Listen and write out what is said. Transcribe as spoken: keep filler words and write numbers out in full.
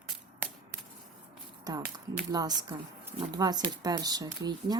Так, будь ласка, на двадцять перше квітня.